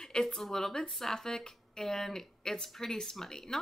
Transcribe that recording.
It's a little bit sapphic and it's pretty smutty.